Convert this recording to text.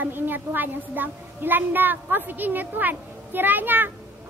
Ini ya Tuhan yang sedang dilanda COVID ini ya Tuhan. Kiranya